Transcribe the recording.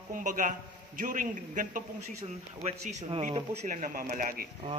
Kumbaga, during ganito pong season, wet season, dito po sila namamalagi.